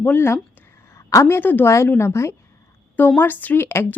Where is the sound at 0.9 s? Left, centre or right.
Left.